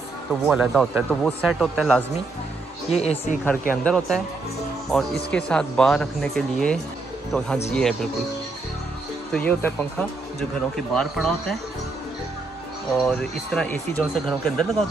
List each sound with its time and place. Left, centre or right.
0.5 s speech: centre
2.9 s speech: left
3.8 s speech: centre
9.3 s speech: centre
12.9 s speech: centre